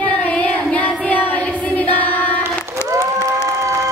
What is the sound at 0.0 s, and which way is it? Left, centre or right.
Child singing, left.